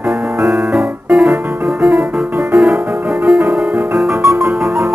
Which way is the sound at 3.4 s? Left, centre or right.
Right.